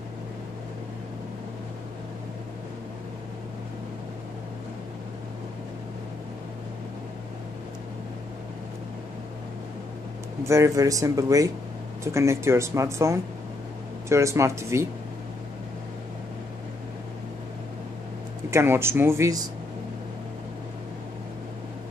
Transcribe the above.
Very, very simple way to connect your smartphone to your smart TV. You can watch movies.